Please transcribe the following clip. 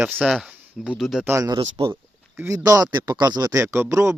Я все буду детально розповідати, показувати, як оброблювати.